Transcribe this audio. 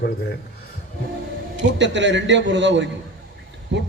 கொள்கிறேன். கூட்டத்தில் ரெண்டே முறை தான் ஒலிக்கும்.